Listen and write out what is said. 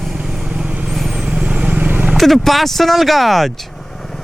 তো পার্সোনাল কাজ।